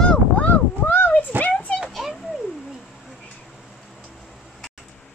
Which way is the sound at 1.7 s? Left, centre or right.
Centre.